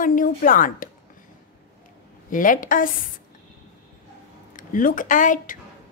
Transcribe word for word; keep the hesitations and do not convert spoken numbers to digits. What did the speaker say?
A new plant. Let us look at.